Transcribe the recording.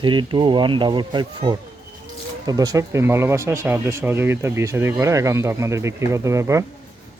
321554। তো দর্শক, প্রেম, ভালোবাসা, সাহায্য, সহযোগিতা, বিয়ে শাদী করা একান্ত আপনাদের ব্যক্তিগত ব্যাপার।